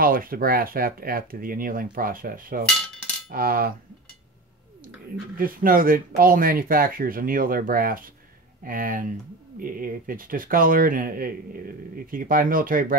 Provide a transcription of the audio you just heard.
Polish the brass after the annealing process. So just know that all manufacturers anneal their brass, and if it's discolored, and if you buy military